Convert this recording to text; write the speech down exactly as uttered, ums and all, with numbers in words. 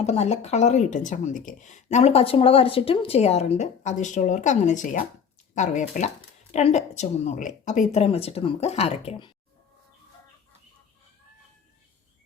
അപ്പോൾ നല്ല കളറ് കിട്ടും ചമ്മന്തിക്ക്. നമ്മൾ പച്ചമുളക് അരച്ചിട്ടും ചെയ്യാറുണ്ട്, അതിഷ്ടമുള്ളവർക്ക് അങ്ങനെ ചെയ്യാം. കറിവേപ്പില, രണ്ട് ചുമന്നുള്ളി. അപ്പോൾ ഇത്രയും വെച്ചിട്ട് നമുക്ക് അരയ്ക്കാം.